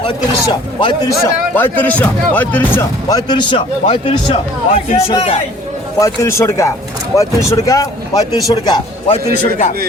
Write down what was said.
3500, 3500, 3500, 3500, 3500, 3500, 3500 টাকা, 3500 টাকা, 3500 টাকা, 3500 টাকা, 3500 টাকা।